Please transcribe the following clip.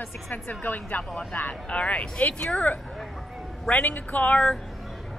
Most expensive going double of that. All right. If you're renting a car,